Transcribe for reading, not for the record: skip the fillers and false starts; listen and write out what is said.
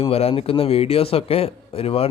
വരാനിരിക്കുന്ന വീഡിയോസൊക്കെ ഒരുപാട്.